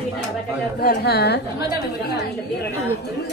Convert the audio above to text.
Ha?